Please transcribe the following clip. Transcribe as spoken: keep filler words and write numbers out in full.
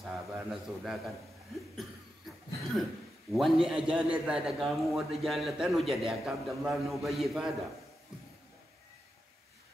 Sahabaan Rasuulaa kan wanni ajaan irraa dhaga'amuu warri jaallatanu jedhe, akka Abdallah ibn Ubayyi faadha.